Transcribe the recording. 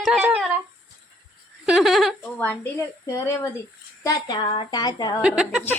ടാറ്റ പറ. ഓ, വണ്ടിയില് കേറിയാ മതി, ടാറ്റാ ടാറ്റാ.